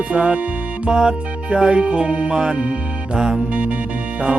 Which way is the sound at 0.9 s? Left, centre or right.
Centre.